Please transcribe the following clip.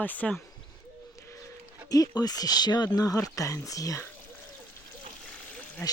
І ось ще одна гортензія.